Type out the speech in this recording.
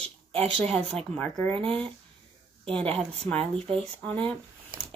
It actually has like marker in it, and it has a smiley face on it.